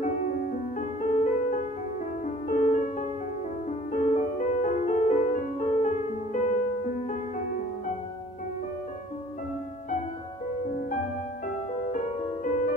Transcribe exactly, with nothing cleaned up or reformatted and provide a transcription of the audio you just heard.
(no speech)